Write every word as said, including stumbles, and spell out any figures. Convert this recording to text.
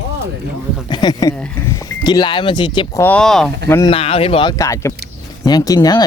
กินหลายมันสิเจ็บคอ มันหนาวเห็นบอกอากาศจะ ยังกินยัง.